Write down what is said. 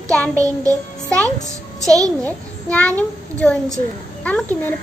ക്യാമ്പയിന്റെ സയൻസ് ചെയിനിൽ ഞാനും ജോയിൻ ചെയ്യുന്നു. നമുക്കിന്നൊരു.